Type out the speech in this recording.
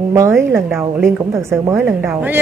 Mới lần đầu, Liên cũng thật sự mới lần đầu.